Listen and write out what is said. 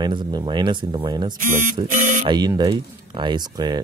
Minus into minus plus, I into I, I square.